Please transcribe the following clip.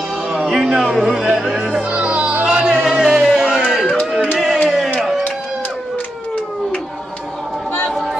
You know who that is. Money! Yeah!